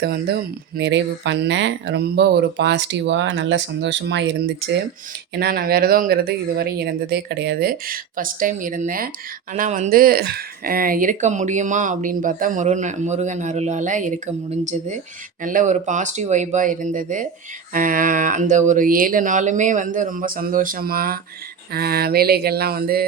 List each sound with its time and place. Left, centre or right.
0.0 s speech: right